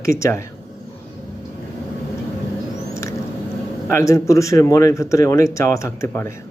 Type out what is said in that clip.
কি চায়? একজন পুরুষের মনের ভেতরে অনেক চাওয়া থাকতে পারে।